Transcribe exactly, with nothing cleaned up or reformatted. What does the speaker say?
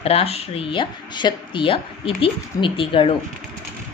ರಾಷ್ಟ್ರೀಯ ಶಕ್ತಿಯ ಇತಿಮಿತಿಗಳು.